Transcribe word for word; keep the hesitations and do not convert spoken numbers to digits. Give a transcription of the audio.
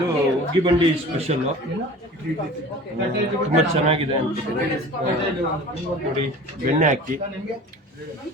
ಉಗ್ಗಿ ಬಂಡಿ ಸ್ಪೆಷಲ್ಲು ತುಂಬ ಚೆನ್ನಾಗಿದೆ ಅನ್ಕೋತೀನಿ. ಆ, ನೋಡಿ, ಬೆಣ್ಣೆ ಹಾಕಿ.